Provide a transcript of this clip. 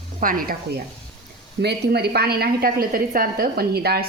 पाणी टाकूया. मेथीमध्ये पाणी नाही टाकलं तरी चालतं, पण ही डाळ.